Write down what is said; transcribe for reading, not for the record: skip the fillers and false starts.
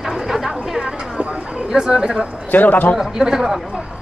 你的是没菜了，鲜肉大葱。你的没菜了啊。